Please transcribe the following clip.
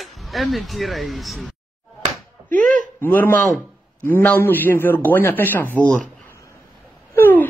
É mentira isso. Ih, meu irmão, não nos envergonha, faz favor.